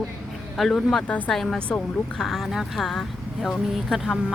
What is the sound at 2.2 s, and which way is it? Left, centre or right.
Speech, centre.